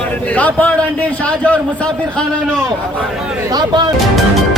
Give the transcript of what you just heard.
కాపాడండి షాజోర్ ముసాఫిర్ ఖానాను.